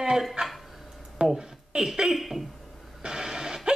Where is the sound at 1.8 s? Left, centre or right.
Centre.